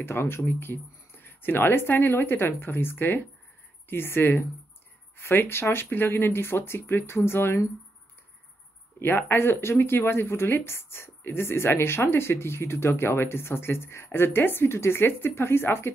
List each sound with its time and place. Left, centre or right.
0.0 s speech: left
9.0 s speech: left